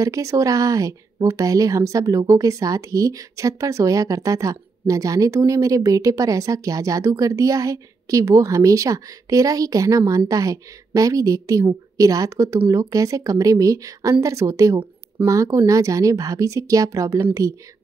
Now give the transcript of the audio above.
करके सो रहा है। वो पहले हम सब लोगों के साथ ही छत पर सोया करता था। न जाने तूने मेरे बेटे पर ऐसा क्या जादू कर दिया है कि वो हमेशा तेरा ही कहना मानता है। मैं भी देखती हूँ कि रात को तुम लोग कैसे कमरे में अंदर सोते हो। माँ को न जाने भाभी से क्या प्रॉब्लम थी।